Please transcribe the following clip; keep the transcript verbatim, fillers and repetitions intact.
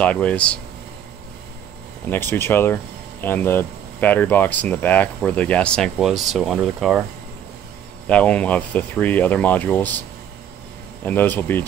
Sideways next to each other, and the battery box in the back where the gas tank was, so under the car. That one will have the three other modules, and those will be